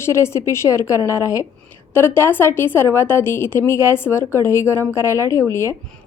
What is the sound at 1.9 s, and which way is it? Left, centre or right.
A woman's voice, left.